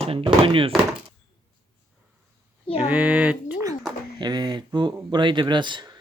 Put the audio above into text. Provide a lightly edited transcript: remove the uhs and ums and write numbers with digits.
Sen de oynuyorsun. Ya, Evet. Evet. Burayı da biraz.